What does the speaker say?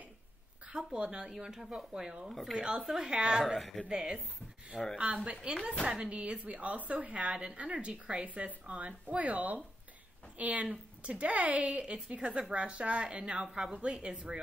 Coupled, now that you want to talk about oil, so we also have this. All right. But in the 70s, we also had an energy crisis on oil. And today, it's because of Russia and now probably Israel.